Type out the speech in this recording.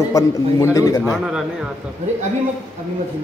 ऊपर मुंडी निकलना है। अरे अभी मत, अभी मत।